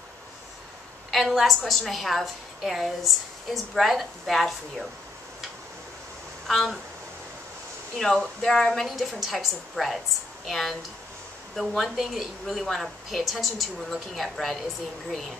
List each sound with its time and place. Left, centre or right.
1.1 s a woman's voice: centre
6.4 s speech: centre
8.0 s a woman's voice: centre